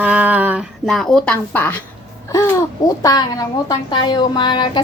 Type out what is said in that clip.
Na utang pa. Utang, nangutang tayo mga.